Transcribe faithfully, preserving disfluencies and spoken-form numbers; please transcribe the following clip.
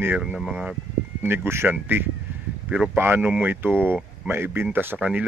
Na mga negosyante. Pero paano mo ito maibenta sa kanila?